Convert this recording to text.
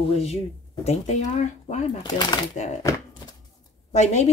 as you think they are. Why am I feeling like that? Like maybe